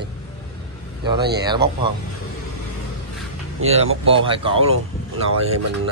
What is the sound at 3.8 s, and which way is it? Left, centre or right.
Speech, right.